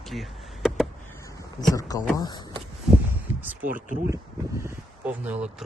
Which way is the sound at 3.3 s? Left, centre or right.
Centre.